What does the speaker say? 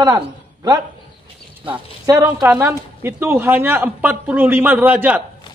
Kanan, gerak. Nah, serong kanan itu hanya 45 derajat.